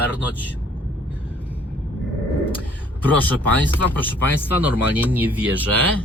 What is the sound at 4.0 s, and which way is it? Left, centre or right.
Speech, centre.